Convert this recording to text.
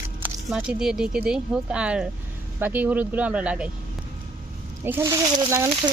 মাটি দিয়ে ঢেকে দেই হোক, আর বাকি হলুদগুলো আমরা লাগাই। এখান থেকে হলুদ লাগানো শুরু।